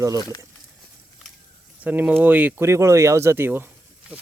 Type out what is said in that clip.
ಹೋಬಳಿ. Sir, ನಿಮ್ಮವು ಈ ಕುರಿಗಳು ಯಾವ ಜಾತಿ ಇವು?